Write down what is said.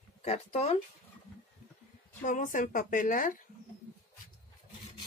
Cartón. Vamos a empapelar.